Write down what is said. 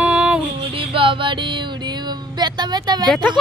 উড়ি বাবারে উড়ি, ব্যথা ব্যথা ব্যথা।